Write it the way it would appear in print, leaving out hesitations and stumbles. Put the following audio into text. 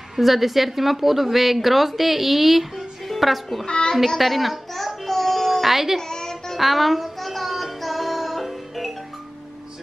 За десерт има плодове, грозде и праскова. Нектарина. Айде, амам.